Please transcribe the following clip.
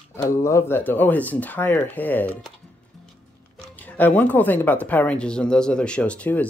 I love that though. Oh, his entire head. One cool thing about the Power Rangers and those other shows too is